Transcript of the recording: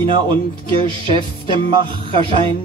Und Geschäftemacher scheinen.